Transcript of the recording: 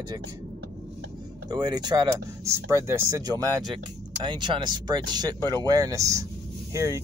The way they try to spread their sigil magic. I ain't trying to spread shit but awareness. Here you